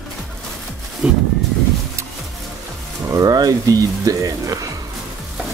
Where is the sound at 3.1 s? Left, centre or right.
Right.